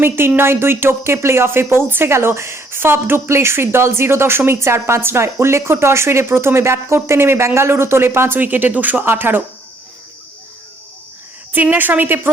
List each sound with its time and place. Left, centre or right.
0.0 s speech: right
8.4 s speech: right
11.5 s speech: right